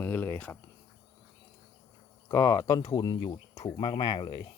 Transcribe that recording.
มื้อเลยครับ ก็ต้นทุนอยู่ถูกมากๆเลย